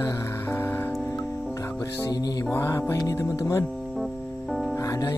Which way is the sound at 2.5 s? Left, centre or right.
Left.